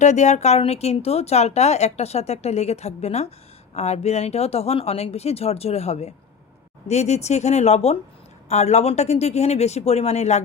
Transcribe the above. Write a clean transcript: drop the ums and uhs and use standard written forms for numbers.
এটা দেওয়ার কারণে কিন্তু চালটা একটার সাথে একটা লেগে থাকবে না, আর বিরিয়ানিটাও তখন অনেক বেশি ঝরঝরে হবে। দিয়ে দিচ্ছি এখানে লবণ, আর লবণটা কিন্তু এখানে বেশি পরিমাণে লাগবে।